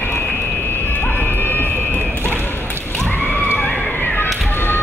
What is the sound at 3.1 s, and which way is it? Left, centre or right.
Neigh, left.